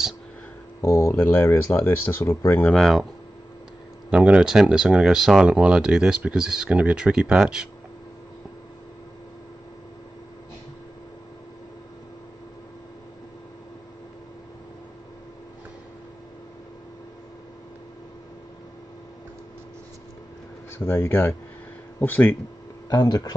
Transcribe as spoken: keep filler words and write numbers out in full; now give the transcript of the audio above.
Or little areas like this to sort of bring them out. Now I'm going to attempt this. I'm going to go silent while I do this because this is going to be a tricky patch. So there you go. Obviously under